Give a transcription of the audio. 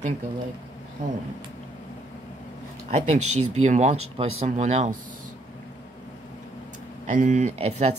Think of, like, home. I think she's being watched by someone else. And if that's